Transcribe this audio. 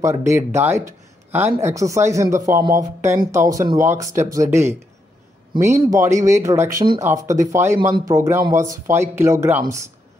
Per day diet and exercise in the form of 10,000 walk steps a day. Mean body weight reduction after the 5-month program was 5 kilograms.